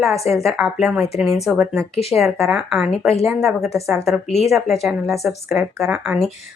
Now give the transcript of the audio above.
असेल तर आपल्या मैत्रिणींसोबत नक्की शेअर करा आणि पहिल्यांदा बघत असाल तर प्लीज आपल्या चॅनलला सबस्क्राईब करा आणि.